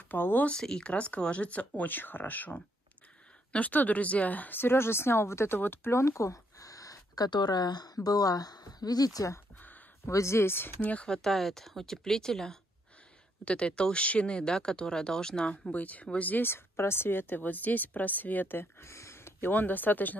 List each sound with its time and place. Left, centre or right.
0.1 s speech: left
0.5 s speech: centre; by 5.6 s left
5.6 s a sound: left
7.8 s speech: left
10.1 s speech: left
11.1 s speech: centre
15.6 s speech: left
16.4 s speech: left
19.5 s speech: left